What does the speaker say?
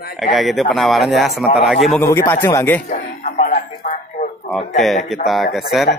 Kayak gitu penawarannya sementara lagi, mungkin-mungkin pajeng, Bang nggih. Oke, kita geser.